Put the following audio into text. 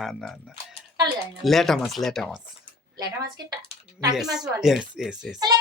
না না, ল্যাটা মাছ, ল্যাটা মাছ। ল্যাটা মাছকে টাকি মাছ বলে। Yes.